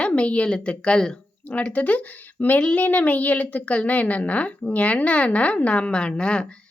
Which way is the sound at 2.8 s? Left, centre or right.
Left.